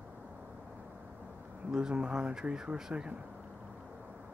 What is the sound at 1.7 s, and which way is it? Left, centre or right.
Speech, right.